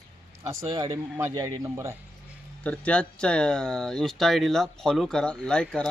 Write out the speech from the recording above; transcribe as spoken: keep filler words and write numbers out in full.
असं I D माझी I D number आहे. तर त्याच इन्स्टा I Dila follow करा, लाईक करा.